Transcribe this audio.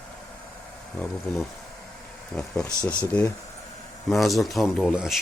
Və bu bunun mətbəx hissəsidir. Mənzil tam dolu.